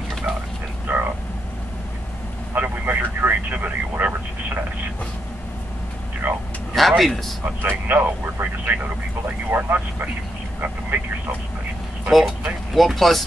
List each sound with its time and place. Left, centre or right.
0.8 s frog: right
2.5 s vehicle: right
6.2 s a sound: right
6.7 s a sound: centre
7.4 s speech: right
12.1 s speech: centre